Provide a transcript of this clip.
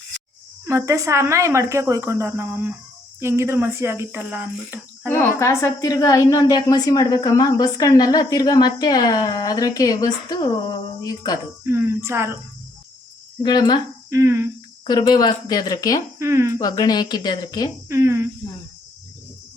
ಮತ್ತೆ ಸಾರನ್ನ ಈ ಮಡಿಕೆ ಕೊಯ್ಕೊಂಡವ್ರು ನಮ್ಮಮ್ಮ, ಹೆಂಗಿದ್ರು ಮಸಿ ಆಗಿತ್ತಲ್ಲ ಅಂದ್ಬಿಟ್ಟು. ಹ್ಞೂ, ಕಾಸಾಗಿ ತಿರ್ಗಾ ಇನ್ನೊಂದು ಯಾಕೆ ಮಸಿ ಮಾಡ್ಬೇಕಮ್ಮ? ಬಸ್ಕಂಡ್ನಲ್ಲ, ತಿರ್ಗಾ ಮತ್ತೆ ಅದಕ್ಕೆ ಬಸ್ತು ಇಕ್ಕದು. ಸಾರು. ಗಳಮ್ಮ. ಕರಿಬೇವು ಹಾಕ್ದೆ ಅದಕ್ಕೆ. ಒಗ್ಗರಣೆ ಹಾಕಿದ್ದೆ ಅದಕ್ಕೆ.